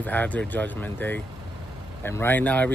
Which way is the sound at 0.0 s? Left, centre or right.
Centre.